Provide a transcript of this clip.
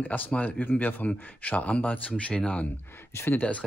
Erstmal üben wir vom Shaamba zum Shenan. Ich finde, der ist